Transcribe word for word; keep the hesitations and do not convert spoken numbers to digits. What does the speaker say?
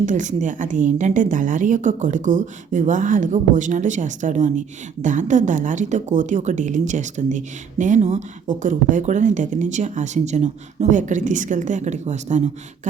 తెలిసింది. అది ఏంటంటే దళారి యొక్క కొడుకు వివాహాలకు భోజనాలు చేస్తాడు అని. దాంతో దళారితో కోతి ఒక డీలింగ్ చేస్తుంది. నేను ఒక్క రూపాయి కూడా నీ దగ్గర నుంచి ఆశించను, నువ్వు ఎక్కడికి తీసుకెళ్తే అక్కడికి వస్తాను.